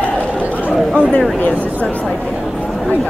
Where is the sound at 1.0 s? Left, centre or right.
Left.